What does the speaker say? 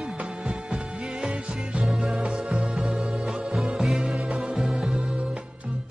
Niesiesz blask pod powieką.